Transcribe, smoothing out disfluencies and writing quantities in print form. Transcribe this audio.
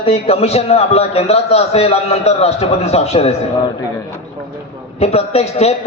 Commission आपला केंद्राचा असेल आणि नंतर राष्ट्रपती स्वाक्षरी असेल. ठीक आहे. हे प्रत्येक स्टेप.